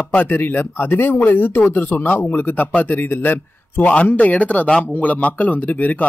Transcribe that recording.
தப்பா தெரியல. அதுவே உங்களை எதிர்த்து ஒருத்தர் சொன்னா உங்களுக்கு தப்பா தெரியுது இல்ல. ஸோ அந்த இடத்துல தான் உங்களை மக்கள் வந்துட்டு வெறுக்க.